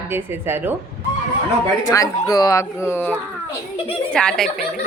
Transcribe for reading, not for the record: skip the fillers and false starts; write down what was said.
చేసేసారు. అగ్గో అగ్గో, స్టార్ట్ అయిపోయింది.